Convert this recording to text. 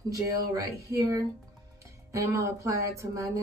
Gel right here. And I'm gonna apply it to my